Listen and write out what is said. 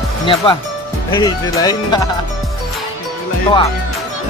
Ini apa? Hei, itu lain. Toa.